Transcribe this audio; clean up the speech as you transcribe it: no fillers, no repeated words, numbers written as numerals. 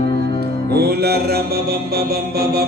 Ola ramba bamba bamba.